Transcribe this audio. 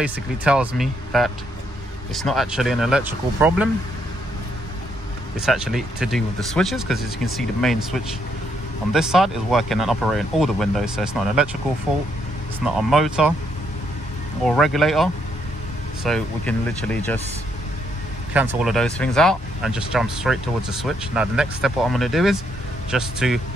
Basically tells me that it's not actually an electrical problem. It's actually to do with the switches, because as you can see, the main switch on this side is working and operating all the windows, so it's not an electrical fault, it's not a motor or regulator. So we can literally just cancel all of those things out and just jump straight towards the switch. Now the next step, what I'm going to do is just to